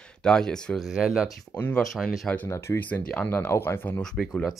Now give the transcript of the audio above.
Da ich es für relativ unwahrscheinlich halte, natürlich sind die anderen auch einfach nur Spekulationen.